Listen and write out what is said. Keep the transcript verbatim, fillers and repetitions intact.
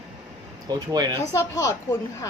เขาช่วยนะ เขา support คุณค่ะ